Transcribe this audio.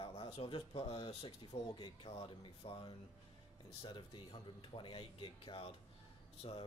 That. So I've just put a 64 gig card in my phone instead of the 128 gig card. So.